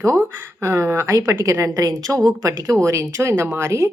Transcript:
ஐப்பட்டிக்கு 2.5 இன்ச்சும், ஊக்கு பட்டிக்கு 1 இன்ச்சும் இந்த மாதிரி.